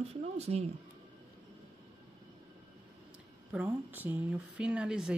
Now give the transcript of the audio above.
No finalzinho. Prontinho, finalizei.